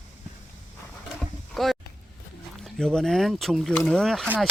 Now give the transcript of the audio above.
이번엔 종균을 하나씩.